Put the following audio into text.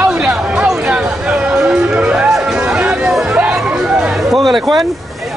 Póngale, Juan.